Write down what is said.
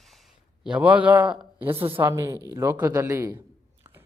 ಯಾವಾಗ ಯೇಸು ಸ್ವಾಮಿ ಲೋಕದಲ್ಲಿ.